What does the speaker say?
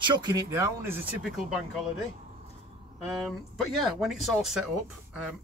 Chucking it down is a typical bank holiday. But yeah, when it's all set up,